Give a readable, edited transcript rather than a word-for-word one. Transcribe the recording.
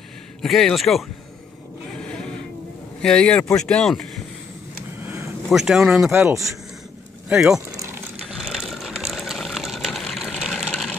Okay, let's go. Yeah, you got to push down. Push down on the pedals. There you go.